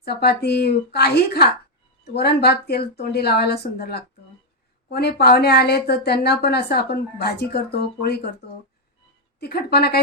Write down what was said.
चपाती काही खा, वरण भात केलं तोंडी लावायला सुंदर लागतं. कोणी पाहुणे आले तर त्यांना पण असं आपण भाजी करतो, पोळी करतो. तिखटपणा काही.